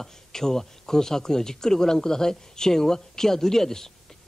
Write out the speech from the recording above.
今日はこの作品をじっくりご覧ください。主演はキア・ドゥリアです。